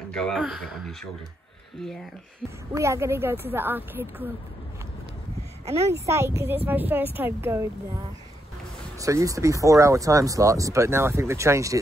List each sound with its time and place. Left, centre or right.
0.1 s speech: centre
2.7 s speech: centre
6.0 s speech: centre
8.9 s speech: centre